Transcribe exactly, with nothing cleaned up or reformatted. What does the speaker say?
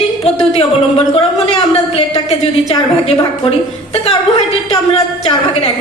পদ্ধতি অবলম্বন করা মানে আমরা প্লেটটাকে যদি চার ভাগে ভাগ করি, তো কার্বোহাইড্রেটটা আমরা চার ভাগের এক।